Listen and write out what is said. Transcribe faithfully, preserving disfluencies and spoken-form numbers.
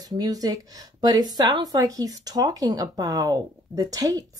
Music, but it sounds like he's talking about the Tates.